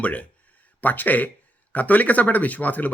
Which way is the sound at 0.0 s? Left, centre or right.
Left.